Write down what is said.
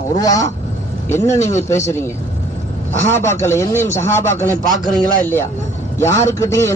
உருவா என்ன நீங்க பேசுறீங்க? சஹாபாக்களை என்னையும் சஹாபாக்களையும் பாக்குறீங்களா இல்லையா? யாருக்கிட்டையும்.